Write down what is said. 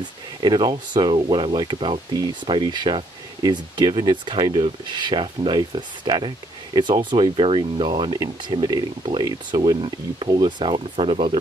And it also, what I like about the Spydey Chef is, given its kind of chef knife aesthetic, it's also a very non-intimidating blade. So when you pull this out in front of other